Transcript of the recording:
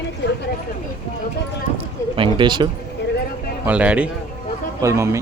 వెంకటేష్ వాళ్ళ డాడీ, వాళ్ళ మమ్మీ.